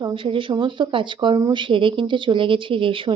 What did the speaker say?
সংসারের সমস্ত কাজকর্ম সেরে কিন্তু চলে গেছি রেশন।